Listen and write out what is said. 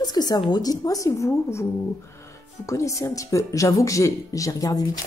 Ce que ça vaut. Dites-moi si vous connaissez un petit peu. J'avoue que j'ai regardé vite.